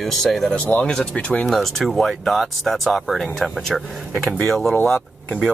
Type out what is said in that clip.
Say that as long as it's between those two white dots, that's operating temperature. It can be a little up, it can be a